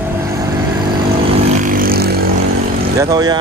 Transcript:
Dạ thôi.